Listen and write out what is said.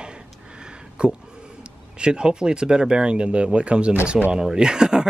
Cool. Hopefully it's a better bearing than what comes in the Surron already.